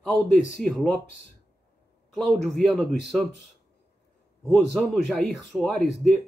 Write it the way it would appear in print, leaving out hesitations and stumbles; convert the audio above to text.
Aldecir Lopes, Cláudio Viana dos Santos, Rosano Jair Soares de